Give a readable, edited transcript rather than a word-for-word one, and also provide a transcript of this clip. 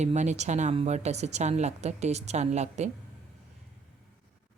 लिंबाने छान आंबट असं छान लागतं, टेस्ट छान लागते.